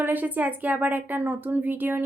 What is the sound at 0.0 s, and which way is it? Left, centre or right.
A woman's voice, right.